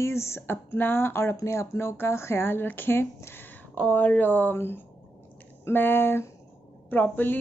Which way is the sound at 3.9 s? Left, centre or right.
Left.